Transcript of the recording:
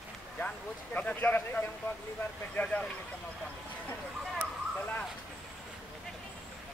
जानबूझ के टच कर रहे कि हमको अगली बार प्रैक्टिस करने का मौका मिले। चला।